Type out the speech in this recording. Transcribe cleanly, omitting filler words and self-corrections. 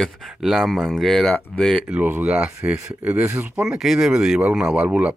La manguera de los gases. Se supone que ahí debe de llevar una válvula.